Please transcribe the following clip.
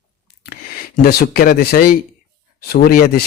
இந்த சுக்கிர திசை, சூரிய திசை.